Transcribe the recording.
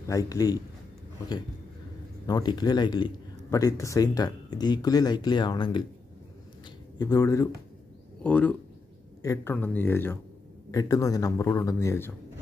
Likely. Okay, not equally likely, but at the same time ഇത് equally likely ആവണമെങ്കിൽ ഇപ്പോൾ ഇവിടെ ഒരു 8 ഉണ്ടെന്ന് വിചാരിച്ചോ, 8 എന്ന് പറഞ്ഞ നമ്പർ കൂടെ ഉണ്ടെന്ന് വിചാരിച്ചോ.